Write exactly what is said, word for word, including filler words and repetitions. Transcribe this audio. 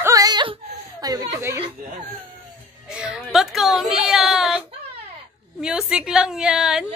Oh, ayaw. Ayaw, ito kayo. Ba't ka umiyak? Music lang yan.